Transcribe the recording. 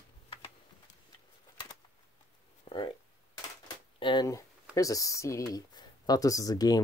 Alright. And here's a CD. I thought this was a game.